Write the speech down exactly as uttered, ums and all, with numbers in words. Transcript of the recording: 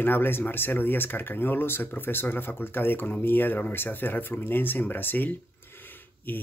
Quien habla es Marcelo Díaz Carcagnolo, soy profesor de la Facultad de Economía de la Universidad Federal Fluminense en Brasil. Y